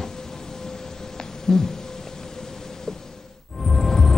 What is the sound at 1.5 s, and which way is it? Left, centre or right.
Speech, centre.